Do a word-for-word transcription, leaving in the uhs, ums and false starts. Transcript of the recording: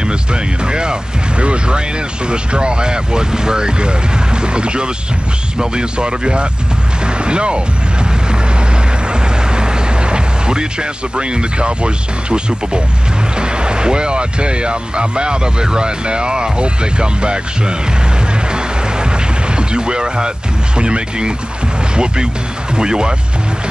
Famous thing, you know. Yeah, it was raining, so the straw hat wasn't very good. Did you ever smell the inside of your hat? No. What are your chances of bringing the Cowboys to a Super Bowl? Well, I tell you, I'm, I'm out of it right now. I hope they come back soon. Do you wear a hat when you're making whoopee with your wife?